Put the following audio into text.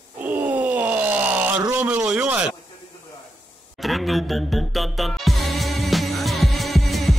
Oh, Romulo, jongen. Tringo bom bom tan tan.